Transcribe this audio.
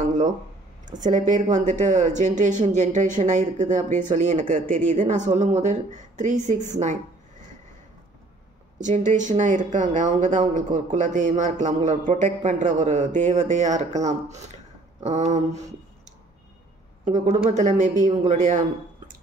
சில பேருக்கு வந்துட்டு ஜென்ரேஷன் ஜென்ரேஷனாக இருக்குது அப்படின்னு சொல்லி எனக்கு தெரியுது. நான் சொல்லும் போது 369 ஜென்ரேஷனாக இருக்காங்க. அவங்க தான் உங்களுக்கு ஒரு குலதெய்வமாக இருக்கலாம், உங்களை ப்ரொடெக்ட் பண்ணுற ஒரு தேவதையாக இருக்கலாம். உங்கள் குடும்பத்தில் மேபி உங்களுடைய